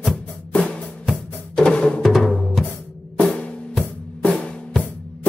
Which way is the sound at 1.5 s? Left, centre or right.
Centre.